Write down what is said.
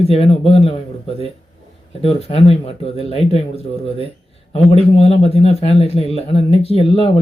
தேவையான உபகரணங்களை வாங்கி கொடுப்பது, இல்லாட்டி ஒரு ஃபேன் வாங்கி மாட்டுவது, லைட் வாங்கி கொடுத்துட்டு வருவது. நம்ம படிக்கும் போதெல்லாம் பார்த்தீங்கன்னா ஃபேன் லைட்லாம் இல்லை. ஆனால் இன்றைக்கி எல்லா